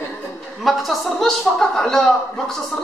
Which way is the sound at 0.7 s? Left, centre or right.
Centre.